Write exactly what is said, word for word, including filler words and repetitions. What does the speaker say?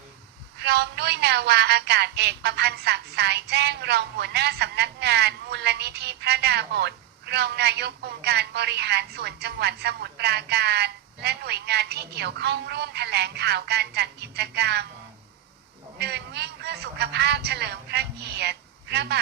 พร้อมด้วยนาวาอากาศเอกประพันธ์ศักดิ์สายแจ้งรองหัวหน้าสำนักงานมูลนิธิพระดาบส รองนายกองค์การบริหารส่วนจังหวัดสมุทรปราการ และหน่วยงานที่เกี่ยวข้องร่วมแถลงข่าวการจัดกิจกรรม เดินวิ่งเพื่อสุขภาพเฉลิมพระเกียรติ พระบาท